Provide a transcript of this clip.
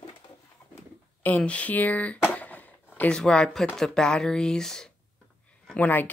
And here is where I put the batteries when I